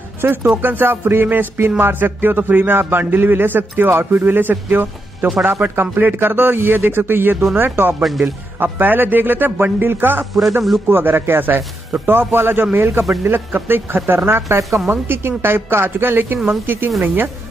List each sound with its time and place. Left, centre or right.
0.2 s a man's voice: right
8.0 s speech: centre
8.6 s a man's voice: right